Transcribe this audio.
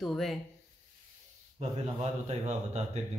होवे। वा पहला बात बताई, वा बता तेरे।